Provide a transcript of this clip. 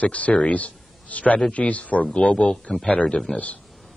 Series, Strategies for Global Competitiveness.